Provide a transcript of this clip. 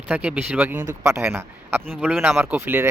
থাকে, বেশিরভাগই কিন্তু পাঠায় না। আপনি বলবেন আমার কফিলের।